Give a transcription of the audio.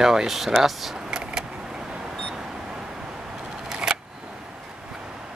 Działa jeszcze raz.